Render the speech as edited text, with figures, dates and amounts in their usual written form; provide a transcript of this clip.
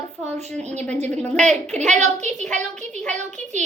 Fortune i nie będzie wyglądać Ej, jak creepy. Hello Kitty, Hello Kitty, Hello Kitty.